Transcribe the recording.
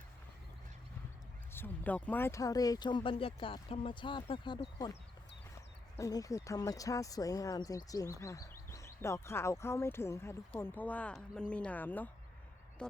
ชมดอกไม้ทะเลชมบรรยากาศธรรมชาตินะคะทุกคน อันนี้คือธรรมชาติสวยงามจริงๆค่ะ ดอกขาวเข้าไม่ถึงค่ะทุกคนเพราะว่ามันมีหนามเนาะ ต้น